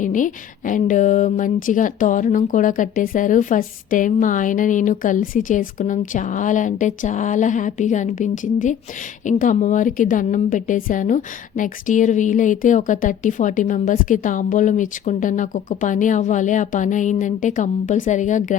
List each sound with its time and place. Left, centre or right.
0.0 s a woman's voice: left